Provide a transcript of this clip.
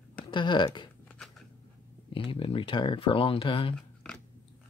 What the heck? Ain't he been retired for a long time?